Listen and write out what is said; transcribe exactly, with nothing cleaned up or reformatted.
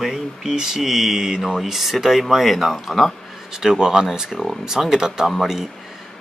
メインピーシーのいち世代前なのかな、ちょっとよくわかんないですけど、さん桁ってあんまり。